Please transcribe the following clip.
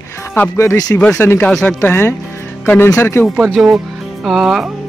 आप रिसीवर से निकाल सकते हैं। कंडेंसर के ऊपर जो